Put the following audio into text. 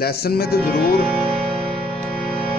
Lesson में तो ज़रूर।